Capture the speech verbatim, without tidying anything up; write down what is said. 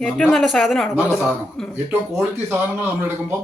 ഏറ്റവും നല്ല സാധനമാണ്. നല്ല സാധനമാണ്. ഏറ്റവും ക്വാളിറ്റി സാധനങ്ങൾ നമ്മൾ എടുക്കുമ്പോൾ.